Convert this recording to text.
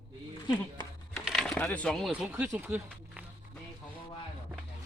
มาได้สองมือสูงขึ้นสูงขึ้น แม่เขาก็ว่าแบบ